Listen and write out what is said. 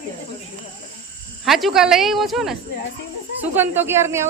હાચું કા લઈ આવ્યો છો ને? સુગંધ તો ક્યારની.